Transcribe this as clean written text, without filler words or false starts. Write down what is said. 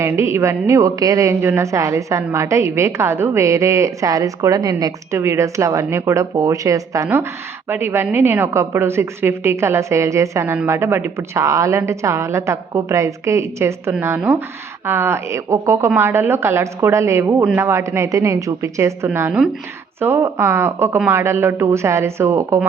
ఇవన్నీ ఒకే రేంజ్ ఉన్న శారీస్ అన్నమాట. ఇవే కాదు, వేరే శారీస్ కూడా నేను నెక్స్ట్ వీడియోస్లో అవన్నీ కూడా పోస్ట్ చేస్తాను. బట్ ఇవన్నీ నేను ఒకప్పుడు 650కి అలా సేల్ చేశాను అనమాట. బట్ ఇప్పుడు చాలా అంటే చాలా తక్కువ ప్రైస్కే ఇచ్చేస్తున్నాను. ఒక్కొక్క మోడల్లో కలర్స్ కూడా లేవు, ఉన్న వాటిని అయితే నేను చూపించేస్తున్నాను. సో ఒక మోడల్లో 2 శారీస్, ఒక్కో.